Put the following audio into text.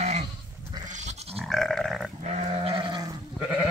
(no speech)